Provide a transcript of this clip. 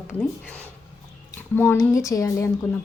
మార్నింగే చేయాలి అనుకున్నప్పుడు.